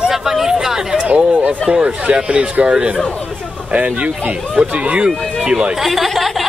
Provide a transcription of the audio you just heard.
Japanese garden. Oh, of course, Japanese garden. And Yuki, what do Yuki like?